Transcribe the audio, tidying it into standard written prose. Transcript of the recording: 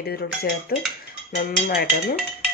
ഇതിലോട്ട് ചേർത്ത് നന്നായിട്ടൊന്ന്